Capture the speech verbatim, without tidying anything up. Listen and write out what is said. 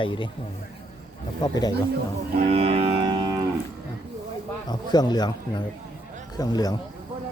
อยู่ดิอืม แล้วก็ไปได้บ่เอา เอาเครื่องเหลืองนะครับเครื่องเหลือง